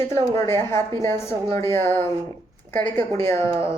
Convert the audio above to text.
உங்களுடைய ஹாப்பினஸ், உங்களுடைய கிடைக்கக்கூடிய.